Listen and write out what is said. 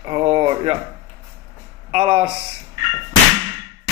Oh, ja alas.